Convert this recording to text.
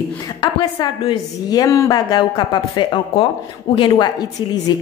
Aprè sa, dezyèm bagay ou kapab fè ankò, ou gen dwa itilize.